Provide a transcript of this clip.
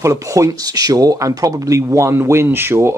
Of points short and probably one win short.